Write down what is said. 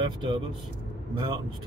Left of us, mountains.